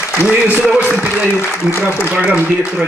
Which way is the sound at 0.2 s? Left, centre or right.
Left.